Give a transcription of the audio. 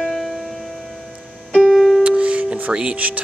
And for each